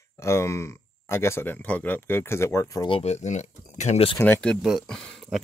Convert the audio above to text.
I guess I didn't plug it up good because it worked for a little bit, then it came disconnected, but I